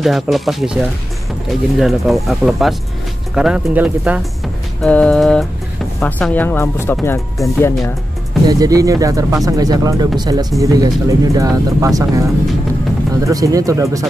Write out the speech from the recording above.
Udah aku lepas guys ya, kayak gini udah aku lepas. Sekarang tinggal kita pasang yang lampu stopnya gantian ya. Ya jadi ini udah terpasang guys ya, kalian udah bisa lihat sendiri guys kalau ini udah terpasang ya. Nah terus ini tuh udah bisa.